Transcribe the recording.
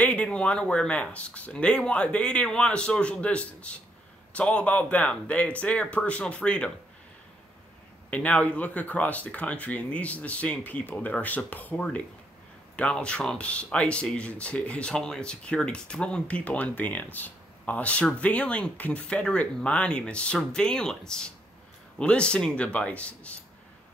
Didn't want to wear masks, and they didn't want a social distance. It's all about them. It's their personal freedom. And now you look across the country, and these are the same people that are supporting Donald Trump's ICE agents, his Homeland Security, throwing people in vans, surveilling Confederate monuments, surveillance, listening devices.